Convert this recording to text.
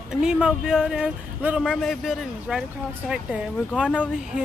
Nemo building, Little Mermaid building is right across right there. We're going over here.